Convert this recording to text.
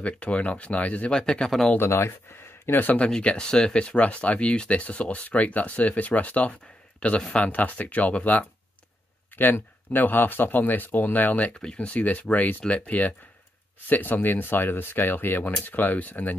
Victorinox knives is if I pick up an older knife, you know, sometimes you get surface rust. I've used this to sort of scrape that surface rust off. Does a fantastic job of that. Again, no half stop on this or nail nick, but you can see this raised lip here sits on the inside of the scale here when it's closed, and then